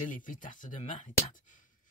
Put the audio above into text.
Les vitesses de.